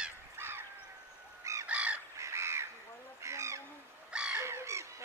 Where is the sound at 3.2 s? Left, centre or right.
Right.